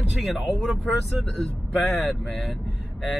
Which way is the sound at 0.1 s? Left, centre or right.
Centre.